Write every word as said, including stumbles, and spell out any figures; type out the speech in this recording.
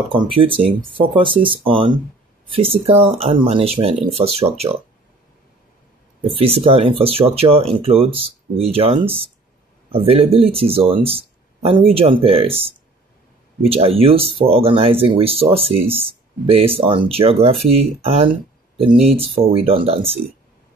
Computing focuses on physical and management infrastructure. The physical infrastructure includes regions, availability zones, and region pairs, which are used for organizing resources based on geography and the needs for redundancy.